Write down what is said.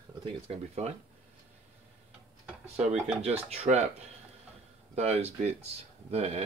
I think it's going to be fine. So we can just trap those bits there.